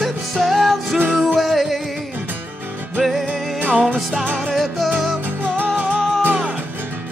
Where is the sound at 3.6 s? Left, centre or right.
Right.